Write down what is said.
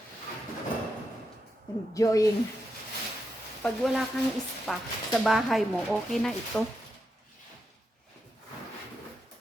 Enjoying. Pag wala kang spa sa bahay mo, okay na ito.